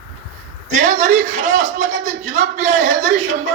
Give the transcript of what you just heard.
ते जरी खरं असलं का ते जिलबी आहे हे जरी 100.